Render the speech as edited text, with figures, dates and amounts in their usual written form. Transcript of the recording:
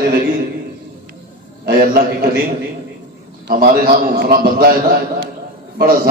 लगी, ऐ अल्लाह के कलीम, हमारे यहाँ वो फलां बंदा है ना, बड़ा।